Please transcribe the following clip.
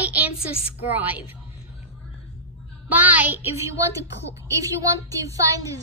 And subscribe. Bye. If you want to find the